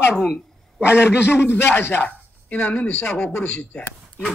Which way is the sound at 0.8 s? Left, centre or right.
Left.